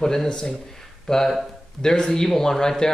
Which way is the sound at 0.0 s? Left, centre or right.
Centre.